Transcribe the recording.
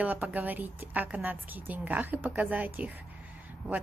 Хотела поговорить о канадских деньгах и показать их. Вот.